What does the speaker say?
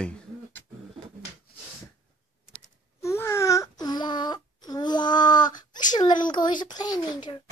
Wah, wah, wah. We should let him go. He's a plant eater.